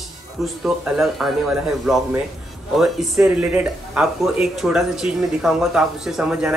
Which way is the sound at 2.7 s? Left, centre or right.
Centre.